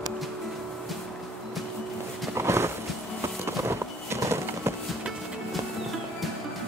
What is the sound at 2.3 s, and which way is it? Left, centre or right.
Horse, right.